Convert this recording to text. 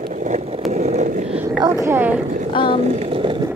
Okay.